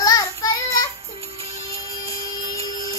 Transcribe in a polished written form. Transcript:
Lot of fight left in me.